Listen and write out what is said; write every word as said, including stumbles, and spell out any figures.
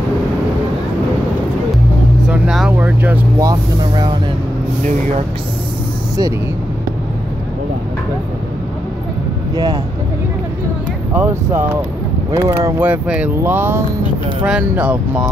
So now we're just walking around in New York City. Hold on, let's wait for it. Yeah. Also, we were with a long friend of mine.